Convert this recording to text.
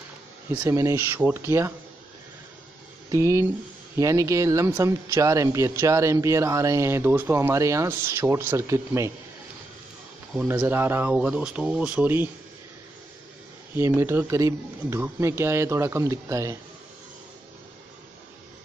इसे मैंने शॉर्ट किया, 3 यानी कि लमसम 4 एम्पियर, 4 एम्पियर आ रहे हैं दोस्तों हमारे यहाँ शॉर्ट सर्किट में। वो नज़र आ रहा होगा दोस्तों, सॉरी ये मीटर करीब धूप में क्या है थोड़ा कम दिखता है।